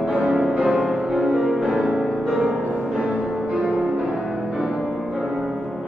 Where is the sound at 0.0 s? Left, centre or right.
Right.